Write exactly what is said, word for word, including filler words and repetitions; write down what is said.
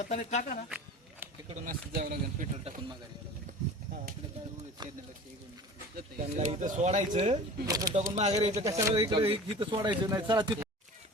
टाका ना. तिकडून असं जावं लागेल, पेट्रोल टाकून माघारी यावं लागेल. इकडं काय रोड आहे, शिरण्यापेक्षा इकडून जातंय. त्यांना इथं सोडायचं, पेट्रोल टाकून माघारी यायचं. कशाला इकडे इथं सोडायचं नाही? चला तिथं.